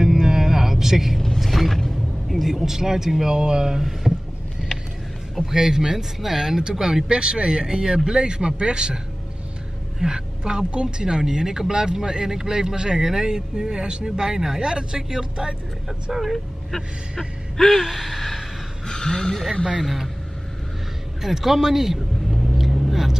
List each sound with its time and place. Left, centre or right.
0.0 s music: centre
1.4 s mechanisms: centre
2.2 s vehicle: centre
2.6 s a man's voice: centre
5.4 s a man's voice: centre
7.2 s speech: right
16.1 s a man's voice: centre
17.7 s gasp: centre
18.9 s speech: left
19.8 s gasp: centre
21.2 s vehicle: centre